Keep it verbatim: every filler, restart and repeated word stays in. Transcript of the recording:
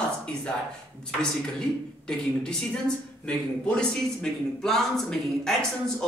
Is that basically taking decisions, making policies, making plans, making actions.